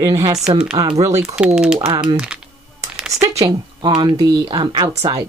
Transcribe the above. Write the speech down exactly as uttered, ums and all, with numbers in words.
And has some uh, really cool um, stitching on the um, outside.